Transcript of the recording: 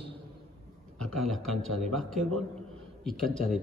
Acá las canchas de básquetbol y canchas de